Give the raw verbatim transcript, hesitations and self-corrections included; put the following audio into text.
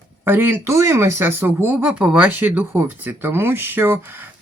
Орієнтуємося сугубо по вашій духовці, тому що